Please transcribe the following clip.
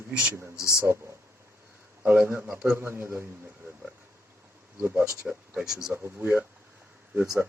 Oczywiście między sobą, ale na pewno nie do innych rybek. Zobaczcie, jak tutaj się zachowuje. Jest.